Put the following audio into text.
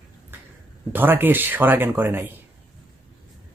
ধরাকে সরাজ্ঞান করে নাই।